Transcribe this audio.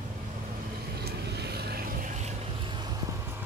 (no speech)